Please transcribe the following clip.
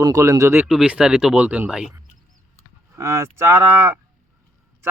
করলেন, যদি একটু বিস্তারিত বলতেন ভাই। চারা।